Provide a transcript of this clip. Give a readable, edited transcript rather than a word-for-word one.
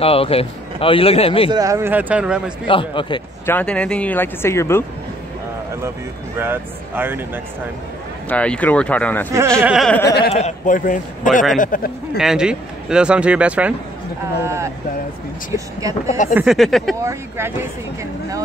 Oh, okay. Oh, you're looking at me. I said I haven't had time to write my speech yet. Oh, okay. Jonathan, anything you'd like to say to your boo? I love you. Congrats. Iron it next time. All right, you could have worked harder on that speech. Boyfriend. Boyfriend. Angie, a little something to your best friend? Badass speech. You should get this before you graduate so you can know.